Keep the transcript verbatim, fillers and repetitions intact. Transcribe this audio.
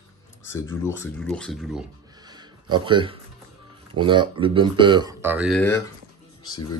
C'est du lourd, c'est du lourd, c'est du lourd. Après, on a le bumper arrière, s'il veut.